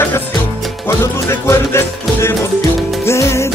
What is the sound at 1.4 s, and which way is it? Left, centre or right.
Music, left.